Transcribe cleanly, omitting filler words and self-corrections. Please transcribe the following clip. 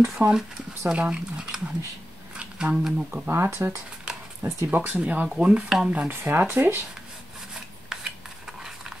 Grundform, upsala, da habe ich noch nicht lang genug gewartet. Da ist die Box in ihrer Grundform dann fertig.